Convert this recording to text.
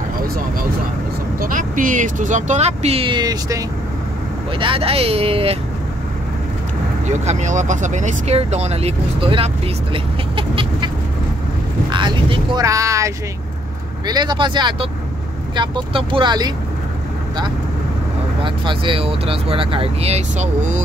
Olha os homens, olha os homens, os homens tão na pista, os homens tão na pista, hein? Cuidado aí. E o caminhão vai passar bem na esquerdona ali, com os dois na pista ali. Ali tem coragem. Beleza, rapaziada? Daqui a pouco estamos por ali, tá? Vai fazer o transbordo da carguinha e só o.